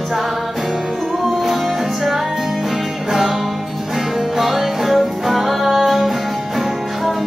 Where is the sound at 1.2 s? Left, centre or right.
Centre.